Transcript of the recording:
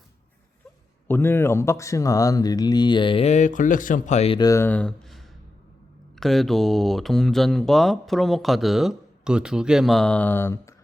오늘 unboxing한 릴리에의 컬렉션 파일은 그래도 동전과 promo 카드 그 두 개만.